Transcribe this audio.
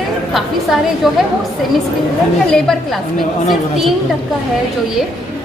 काफ़ी सारे जो है वो सेमी स्किल्ड है या लेबर क्लास में, सिर्फ 3% है जो ये।